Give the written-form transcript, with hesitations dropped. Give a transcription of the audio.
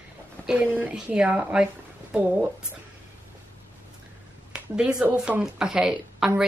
In here I bought, these are all from, okay, I'm really